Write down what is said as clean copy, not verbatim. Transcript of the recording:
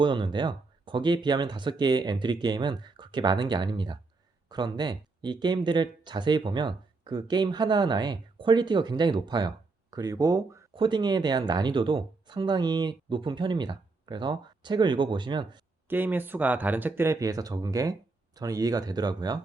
넣었는데요. 거기에 비하면 5개의 엔트리 게임은 그렇게 많은 게 아닙니다. 그런데 이 게임들을 자세히 보면 그 게임 하나하나의 퀄리티가 굉장히 높아요. 그리고 코딩에 대한 난이도도 상당히 높은 편입니다. 그래서 책을 읽어보시면 게임의 수가 다른 책들에 비해서 적은 게 저는 이해가 되더라고요.